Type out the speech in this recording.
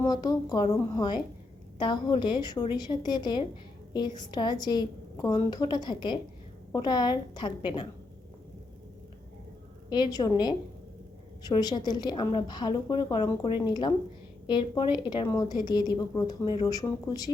মতো গরম হয় তাহলে সরিষা তেলের এক্সট্রা যেই গন্ধটা থাকে ওটা আর থাকবে না। এর জন্যে সরিষা তেলটি আমরা ভালো করে গরম করে নিলাম। এরপরে এটার মধ্যে দিয়ে দিব প্রথমে রসুন কুচি।